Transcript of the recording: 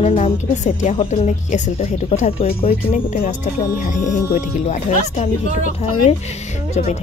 নাম কিবা চেতিয়া হোটেল নে কি আছিল। তো সেইটো কথা কৈ কৈ কিনে গোটেই ৰাস্তাটো আমি হাঁহি হাঁহি গৈ থাকিলোঁ। আধা ৰাস্তা আমি সেইটো কথাৰে জমি।